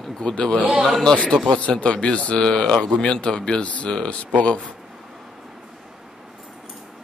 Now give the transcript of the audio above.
Гурудева на 100% без аргументов, без споров.